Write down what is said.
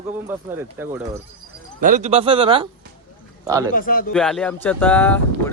पण बसणार आहेत त्या घोड्यावर. नाही रे, तू बसायचं ना? चालेल. तू आले आमच्या आता.